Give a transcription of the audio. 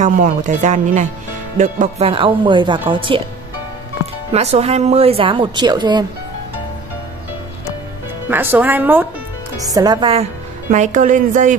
Hao mòn của thời gian như này, được bọc vàng Âu 10 và có triện. Mã số 20 giá 1 triệu cho em. Mã số 21 Slava, máy cơ lên dây.